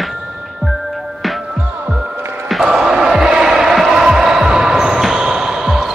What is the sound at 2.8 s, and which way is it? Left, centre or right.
Music, centre.